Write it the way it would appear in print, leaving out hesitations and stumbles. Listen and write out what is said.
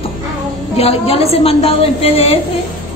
Ya les he mandado en PDF.